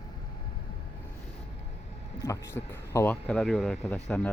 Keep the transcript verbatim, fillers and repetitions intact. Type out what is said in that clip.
Açtık. Hava kararıyor arkadaşlar.